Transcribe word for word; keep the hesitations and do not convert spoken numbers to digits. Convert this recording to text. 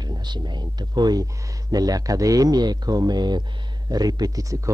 Rinascimento, poi nelle accademie come ripetizione.